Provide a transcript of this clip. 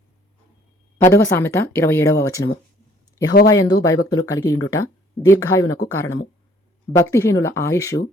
10వ సామెత 27వ వచనము. యెహోవాయందు భయభక్తులు కలిగియుండుట దీర్ఘాయువునకు కారణము, భక్తిహీనుల ఆయుష్షు.